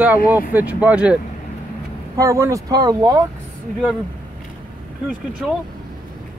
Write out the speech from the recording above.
That will fit your budget. Power windows, power locks. You do have your cruise control.